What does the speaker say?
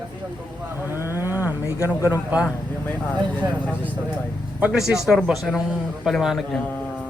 Ah, may ganun-ganun pa. Yung may R, yan yung resistor type. Pag resistor, boss, anong paliwanag niyan?